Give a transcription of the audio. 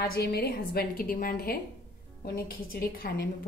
आज ये मेरे हस्बैंड की डिमांड है, उन्हें खिचड़ी खाने में।